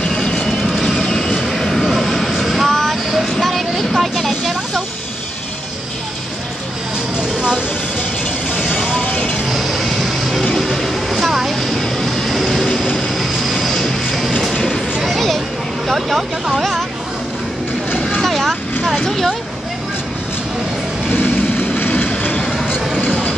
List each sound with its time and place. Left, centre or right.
0.1 s vehicle: centre
0.7 s vehicle: centre
0.9 s vehicle: centre
7.2 s a sound: right
8.9 s music: left
9.5 s music: centre
10.8 s vehicle: centre
13.8 s music: centre
15.0 s a sound: centre
15.9 s vehicle: centre
18.2 s vehicle: centre
19.0 s a sound: centre
21.2 s vehicle: left